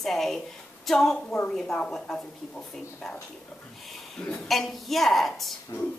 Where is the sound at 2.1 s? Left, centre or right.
Centre.